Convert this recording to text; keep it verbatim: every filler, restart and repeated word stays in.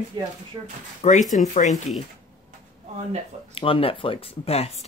Yeah, for sure. Grace and Frankie. On Netflix. On Netflix. Best.